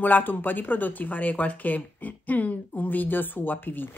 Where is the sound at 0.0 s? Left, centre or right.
Left.